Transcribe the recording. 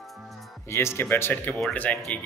ये इसके bed side के वॉल डिज़ाइन की।